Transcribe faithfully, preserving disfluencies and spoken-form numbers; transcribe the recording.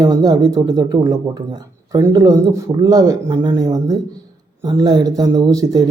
வந்து அப்படியே தொட்டு தொட்டு உள்ளே போட்டுருங்க. ஃப்ரண்டில் வந்து ஃபுல்லாகவே மண்ணெண்ணெயை வந்து நல்லா எடுத்து அந்த ஊசி தேடி.